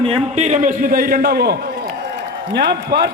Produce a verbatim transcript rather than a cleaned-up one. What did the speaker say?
M T രമേശിന് ധൈര്യം ഉണ്ടാവോ? ഞാൻ പാർട്ടി.